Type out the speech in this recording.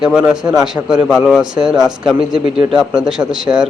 কেমন আছেন? আশা করি ভালো আছেন। আজকে আমি যে ভিডিওটা আপনাদের সাথে শেয়ার